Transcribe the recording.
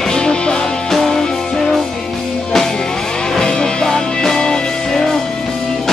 Ain't nobody gonna tell me no. Ain't nobody gonna tell me.